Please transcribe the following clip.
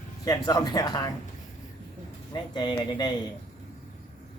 แค้นซ่อมแม่ฮ้าง ในใจก็อยากได้